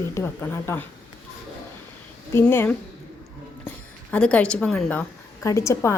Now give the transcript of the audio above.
വെക്കണം കേട്ടോ. പിന്നെ അത് കഴിച്ചപ്പം കണ്ടോ, കടിച്ചപ്പോൾ.